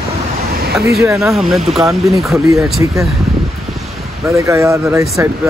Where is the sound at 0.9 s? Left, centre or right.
Centre.